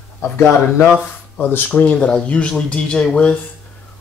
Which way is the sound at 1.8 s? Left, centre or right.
Left.